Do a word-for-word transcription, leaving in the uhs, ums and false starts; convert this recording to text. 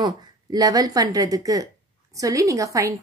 Level பண்ணுறதுக்கு சொல்லி நீங்கள் ஃபைண்ட்.